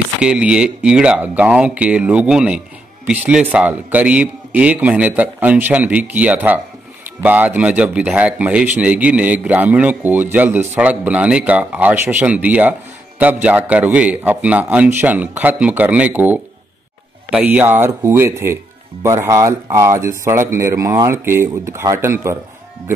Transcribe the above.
इसके लिए ईड़ा गांव के लोगों ने पिछले साल करीब एक महीने तक अनशन भी किया था। बाद में जब विधायक महेश नेगी ने ग्रामीणों को जल्द सड़क बनाने का आश्वासन दिया, तब जाकर वे अपना अनशन खत्म करने को तैयार हुए थे। बहरहाल आज सड़क निर्माण के उद्घाटन पर।